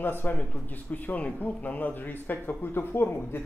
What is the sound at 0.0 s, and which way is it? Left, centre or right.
A man's voice, left.